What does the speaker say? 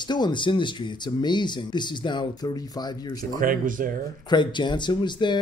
Still in this industry, it's amazing. This is now 35 years later. Craig was there. Craig Jansen was there.